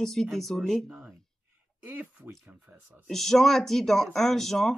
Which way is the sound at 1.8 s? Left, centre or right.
Right.